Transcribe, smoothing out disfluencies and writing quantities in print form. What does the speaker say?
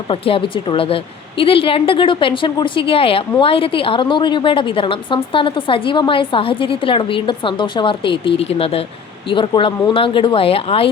പ്രഖ്യാപിച്ചിട്ടുള്ളത്. ഇതിൽ 2 ഗഡു പെൻഷൻ കുടിശ്ശികയായ 3600 രൂപയുടെ വിതരണം സംസ്ഥാനത്ത് സജീവമായ സാഹചര്യത്തിലാണ് വീണ്ടും സന്തോഷവാർത്ത എത്തിയിരിക്കുന്നത്. ഇവർക്കുള്ള മൂന്നാം ഗഡുവായ